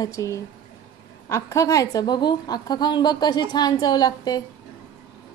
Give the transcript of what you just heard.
अख्खं खायचं बघू, अख्खं खाऊन बघ कशी छान चव लागते.